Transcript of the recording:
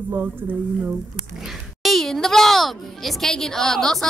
Vlog today, you know. In the vlog, it's Kagan. Go.